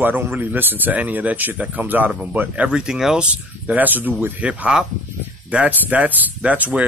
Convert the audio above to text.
I don't really listen to any of that shit that comes out of him. But everything else that has to do with hip hop, that's where.